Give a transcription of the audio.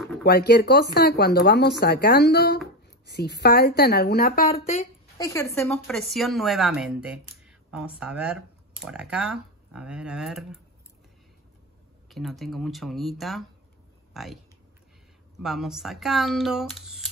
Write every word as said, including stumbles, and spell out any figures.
Cualquier cosa, cuando vamos sacando, si falta en alguna parte, ejercemos presión nuevamente. Vamos a ver por acá. A ver, a ver. Que no tengo mucha uñita. Ahí. Vamos sacando.